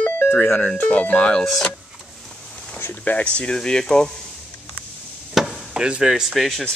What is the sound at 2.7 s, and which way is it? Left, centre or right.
Speech, left.